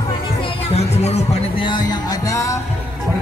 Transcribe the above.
Dan seluruh panitia yang ada.